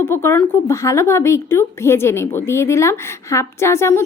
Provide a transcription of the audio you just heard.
উপকরণ খুব ভালোভাবে একটু ভেজে নেব। দিয়ে দিলাম হাফ চা চামচ।